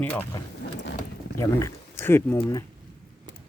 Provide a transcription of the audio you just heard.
นี่ออกก่อน เดี๋ยวมันคืดมุมนะ